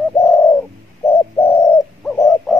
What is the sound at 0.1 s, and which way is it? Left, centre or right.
Bird, centre.